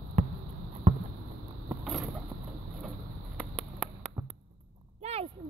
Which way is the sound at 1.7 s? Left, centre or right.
Centre.